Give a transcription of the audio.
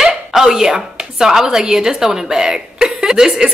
Oh yeah. So I was like, yeah, just throw it in the bag. This is